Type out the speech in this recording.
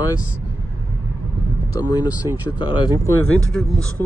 Nós tamo indo no sentido, caralho, vim pra um evento de musculação.